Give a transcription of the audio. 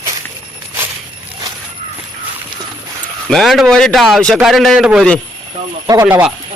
വേണ്ട പോരിട്ടാ, ആവശ്യക്കാരുണ്ടായിട്ട് പോരി, ഇപ്പൊ കൊണ്ടുപോവാ.